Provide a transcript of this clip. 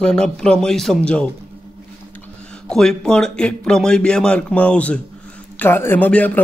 પ્રમેય સમજાવો. કોઈ પણ એક પ્રમેય 2 માર્કમાં આવશે. એમાં બે.